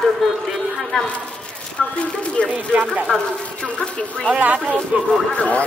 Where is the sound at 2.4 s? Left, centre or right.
Left.